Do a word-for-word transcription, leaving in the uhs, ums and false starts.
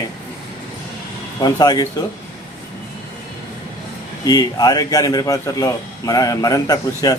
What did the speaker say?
కొనసాగిస్తూ ఈ ఆరోగ్యాన్ని మెరుగుపరచడంలో మన మరింత కృషి చేస్తాం.